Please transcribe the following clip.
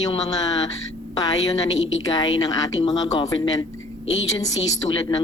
Yung mga payo na naibigay ng ating mga government agencies tulad ng